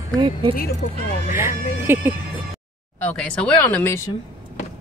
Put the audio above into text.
He the performer, not me. Okay, so we're on a mission.